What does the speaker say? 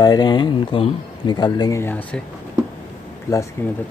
वायरें हैं इनको हम निकाल लेंगे यहाँ से प्लास की मदद।